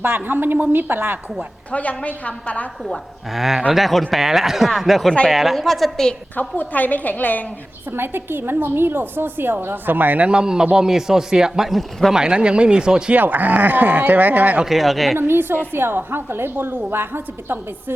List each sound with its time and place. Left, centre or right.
0.0 s a woman's voice: right
1.7 s a woman's voice: left
2.8 s speech: centre
6.6 s a woman's voice: left
7.9 s a woman's voice: right
10.2 s a man's voice: centre
12.1 s speech: centre
13.1 s speech: right
14.6 s speech: centre
15.2 s a woman's voice: right